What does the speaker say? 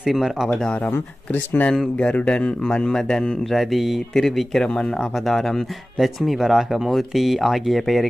நரசிம்மர் அவதாரம், கிருஷ்ணன், கருடன், மன்மதன், ரதி, திருவிக்கிரமன் அவதாரம், லட்சுமி வராகமூர்த்தி ஆகிய பெயர்.